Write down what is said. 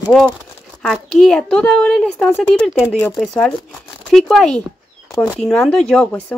Aqui a toda hora eles estão se divertindo e o pessoal ficou aí, continuando o jogo. Isso.